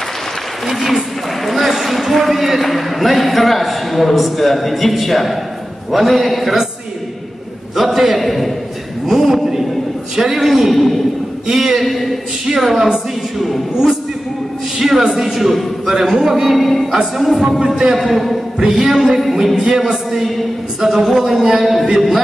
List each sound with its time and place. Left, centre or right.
0.7 s a sound: centre
2.6 s a man's voice: centre
7.7 s a man's voice: centre
9.0 s a sound: centre
10.1 s a man's voice: centre
11.4 s speech: centre
14.8 s a man's voice: centre
17.4 s speech: centre
17.6 s a man's voice: centre
19.5 s speech: centre
19.8 s a man's voice: centre